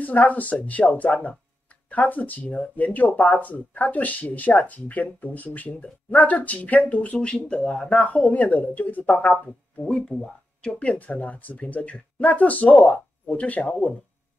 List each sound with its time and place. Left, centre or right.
0.0 s speech: left
10.0 s speech: centre; by 13.7 s left